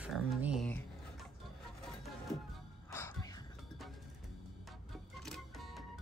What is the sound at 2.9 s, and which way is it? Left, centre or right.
Music, centre.